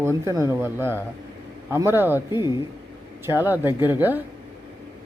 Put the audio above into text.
వంతెనల వల్ల అమరావతి చాలా దగ్గరగా.